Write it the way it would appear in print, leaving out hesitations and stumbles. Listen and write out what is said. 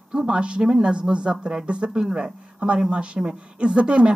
क्यों माशरे में नज्म ज़ब्त रहे, डिसिप्लिन रहे, हमारे माशरे में इज्जतें।